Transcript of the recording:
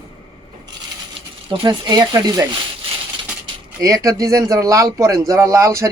তো ফ্রেন্ডস, এই একটা ডিজাইন, যারা লাল পরেন, যারা লাল শাড়ি।